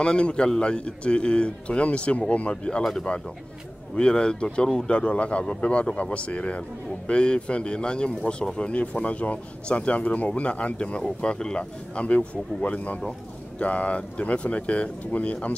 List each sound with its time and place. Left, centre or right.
0.0 s speech: left
2.8 s speech: centre
3.9 s speech: centre